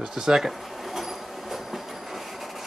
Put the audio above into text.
Just a second.